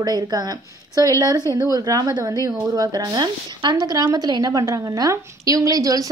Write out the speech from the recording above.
கூட இருக்காங்க. ஸோ எல்லோரும் சேர்ந்து ஒரு கிராமத்தை வந்து இவங்க உருவாக்குறாங்க. அந்த கிராமத்தில் என்ன பண்ணுறாங்கன்னா, இவங்களே ஜுவல்ஸ்.